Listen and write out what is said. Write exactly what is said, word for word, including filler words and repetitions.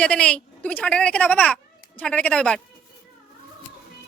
যেতে নেই। তুমি ঝাঁটা রেখে দাও বাবা, ঝাঁটা রেখে দাও এবার।